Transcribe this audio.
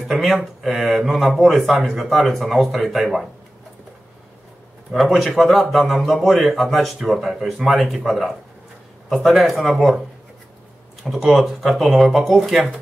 Инструмент, но наборы сами изготавливаются на острове Тайвань. Рабочий квадрат в данном наборе 1/4, то есть маленький квадрат. Поставляется набор вот такой вот картоновой упаковке.